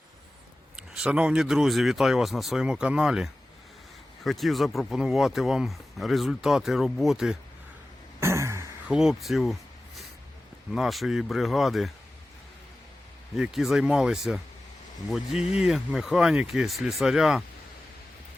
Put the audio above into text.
Шановні друзі, вітаю вас на своєму каналі. Хотів запропонувати вам результати роботи хлопців нашої бригади, які займалися: водії, механіки, слісаря.